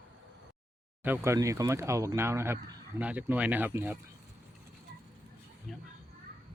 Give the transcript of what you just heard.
ครับกรณีก็มาเอาบักนาวนะครับบักนาวจักหน่วยนะครับนี่ครับ เนี่ย